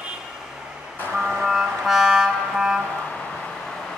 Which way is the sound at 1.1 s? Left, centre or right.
Centre.